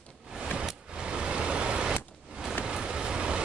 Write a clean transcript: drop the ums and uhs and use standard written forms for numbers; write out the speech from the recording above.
(no speech)